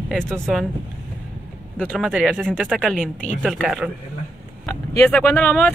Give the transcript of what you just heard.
Estos son de otro material, se siente hasta calientito el carro. ¿Y hasta cuándo lo vamos a